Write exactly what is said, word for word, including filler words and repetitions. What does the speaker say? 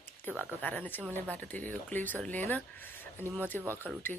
त्यो भएको कारणले चाहिँ मैले बाटोतिरको क्लिप्सहरू लिएन। अनि म चाहिँ भर्खर उठेको।